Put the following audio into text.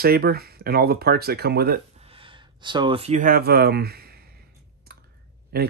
Saber and all the parts that come with it. So if you have any